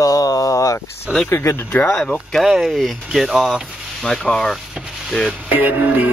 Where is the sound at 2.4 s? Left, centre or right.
Centre.